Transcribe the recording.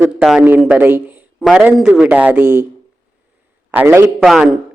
தான் என்பதை மறந்து விடாதே. அழைப்பான்.